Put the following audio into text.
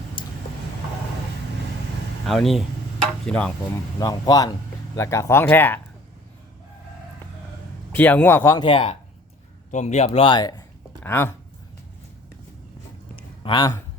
เอานี่ พี่น้องผมน้องพรแล้วก็ของแท้ เพียงัวของแท้ ต้มเรียบร้อยเอา เอา